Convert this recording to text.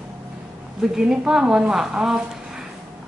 Begini Pak, mohon maaf.